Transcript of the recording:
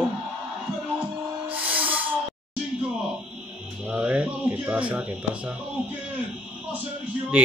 A ver, ¿qué pasa? ¿Qué pasa?